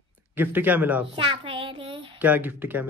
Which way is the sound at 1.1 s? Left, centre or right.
Centre.